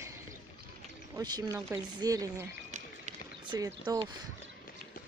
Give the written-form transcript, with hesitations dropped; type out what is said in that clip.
Очень много зелени, цветов.